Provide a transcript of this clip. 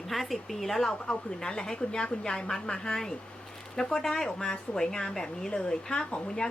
40-50 ปี แล้วเราก็เอาผืนนั้นแหละให้คุณย่าคุณยายมัดมาให้ แล้วก็ได้ออกมาสวยงามแบบนี้เลยผ้าของคุณย่า